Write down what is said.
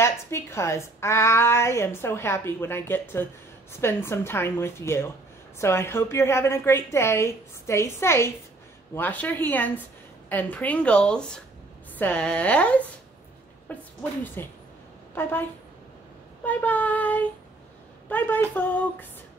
That's because I am so happy when I get to spend some time with you. So I hope you're having a great day. Stay safe. Wash your hands. And Pringles says, what do you say? Bye-bye. Bye-bye. Bye-bye, folks.